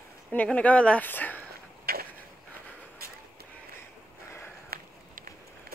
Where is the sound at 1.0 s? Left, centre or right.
Left.